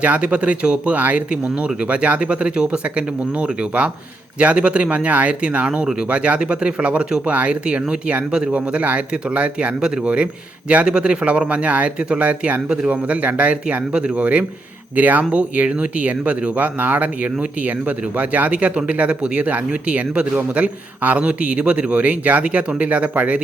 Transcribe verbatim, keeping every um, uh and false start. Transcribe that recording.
ജാതിപത്രി ചുവപ്പ് ആയിരത്തി മുന്നൂറ് രൂപ. ജാതിപത്രി ചുവപ്പ് സെക്കൻഡ് മുന്നൂറ് രൂപ. ജാതിപത്രി മഞ്ഞ ആയിരത്തി നാനൂറ് രൂപ. ജാതിപത്രി ഫ്ലവർ ചുവപ്പ് ആയിരത്തി എണ്ണൂറ്റി അൻപത് രൂപ മുതൽ ആയിരത്തി തൊള്ളായിരത്തി അൻപത് രൂപ വരെയും ജാതിപത്രി ഫ്ലവർ മഞ്ഞ ആയിരത്തി തൊള്ളായിരത്തി അൻപത് രൂപ മുതൽ രണ്ടായിരത്തി അൻപത് രൂപ വരെയും. ഗ്രാമ്പു എഴുന്നൂറ്റി എൺപത് രൂപ. നാടൻ എണ്ണൂറ്റി എൺപത് രൂപ. ജാതിക്ക തൊണ്ടില്ലാതെ പുതിയത് അഞ്ഞൂറ്റി എൺപത് രൂപ മുതൽ അറുന്നൂറ്റി ഇരുപത് രൂപ വരെയും ജാതിക്ക തൊണ്ടില്ലാതെ പഴയത്.